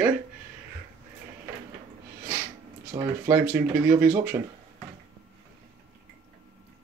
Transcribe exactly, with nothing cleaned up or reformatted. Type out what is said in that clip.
So flame seemed to be the obvious option.